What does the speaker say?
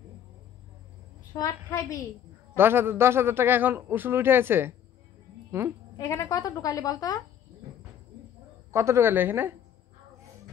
Short খাইবি। 10,000 টাকা এখন উসুল উঠে গেছে। হুম। এখানে কত ঢুকাইলি বলতো? কত টাকা এখানে?